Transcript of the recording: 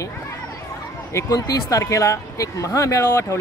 29 तारखेला एक महामेळावा ठेवलेला.